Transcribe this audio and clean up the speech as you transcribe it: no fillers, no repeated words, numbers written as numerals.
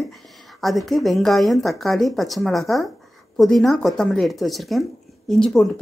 அதுக்கு வெங்காயம், தக்காளி, பச்சை மிளகாய், புதினா, கொத்தமல்லி எடுத்து வச்சுருக்கேன். இஞ்சி பூண்டு.